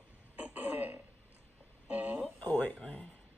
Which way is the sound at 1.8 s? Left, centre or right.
Right.